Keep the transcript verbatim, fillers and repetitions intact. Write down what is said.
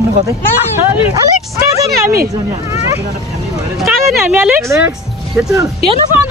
Alex कहाँ जाने हामी? कहाँ जाने हामी एलेक्स? हेर्नु।